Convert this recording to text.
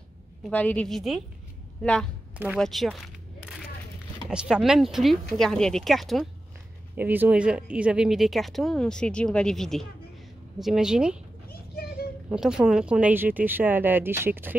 On va aller les vider. Là, ma voiture, elle se ferme même plus. Regardez, il y a des cartons. Ils avaient mis des cartons, on s'est dit on va les vider. Vous imaginez? Maintenant, faut qu'on aille jeter ça à la déchetterie.